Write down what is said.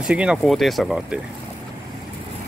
不思議な高低差があって。